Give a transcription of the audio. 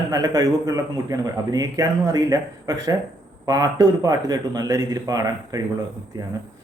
നല്ല കഴിവൊക്കെ ഉള്ള പെൺകുട്ടിയാണ്. അഭിനയിക്കാനൊന്നും അറിയില്ല, പക്ഷേ ഒരു പാട്ട് കേട്ടു നല്ല രീതിയിൽ പാടാൻ കഴിവുള്ള വ്യക്തിയാണ്.